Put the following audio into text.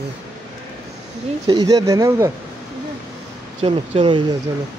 जी। अच्छा, इधर देना उधर। चलो, चलो, इधर चलो।